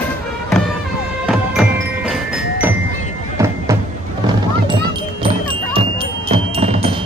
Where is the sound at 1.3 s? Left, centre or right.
Centre.